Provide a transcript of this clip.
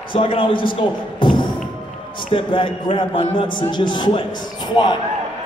So I can always just go, step back, grab my nuts, and just flex. Squat.